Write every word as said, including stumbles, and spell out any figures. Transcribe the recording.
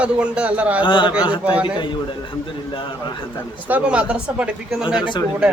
അതുകൊണ്ട് നല്ല റാഹത്തോടെ കഴിഞ്ഞ് പോകാൻ. റാഹത്തായിട്ട് കഴിഞ്ഞുകൂടെ, അൽഹംദുലില്ലാ, റാഹത്താണ്. ഉസ്താദ് ഇപ്പൊ മദ്രസ പഠിപ്പിക്കുന്നുണ്ട്, അതിന്റെ കൂടെ.